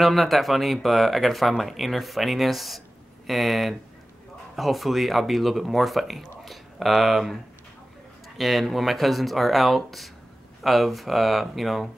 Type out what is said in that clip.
I'm not that funny, but I gotta find my inner funniness, and hopefully I'll be a little bit more funny. And when my cousins are out of, you know,